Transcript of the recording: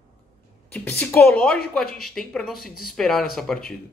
Que psicológico a gente tem para não se desesperar nessa partida?